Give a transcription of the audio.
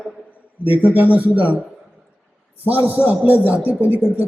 लेखकांना सुद्धा फारसं आपल्या जातीपलीकडचं.